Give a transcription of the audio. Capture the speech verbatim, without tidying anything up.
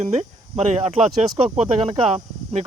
మరి అట్లా చేసుకోకపోతే కనుక మీకు.